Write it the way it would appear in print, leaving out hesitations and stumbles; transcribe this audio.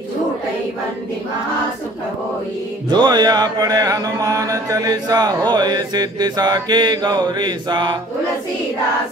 झूठई बंदी महासुख होई. जो या पढ़े हनुमान चालीसा, होय सिद्धि साकी गौरी सा. तुलसीदास.